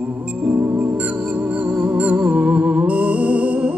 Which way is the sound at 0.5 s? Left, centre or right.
Right.